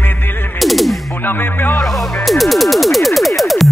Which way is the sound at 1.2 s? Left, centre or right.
Left.